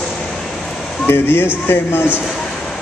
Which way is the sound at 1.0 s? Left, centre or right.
Left.